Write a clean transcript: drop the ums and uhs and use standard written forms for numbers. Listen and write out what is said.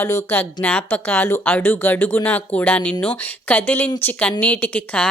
తాలూకా జ్ఞాపకాలు అడుగడుగునా కూడా నిన్ను కదిలించి కన్నీటికి.